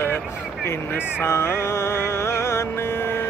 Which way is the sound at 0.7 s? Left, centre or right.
Left.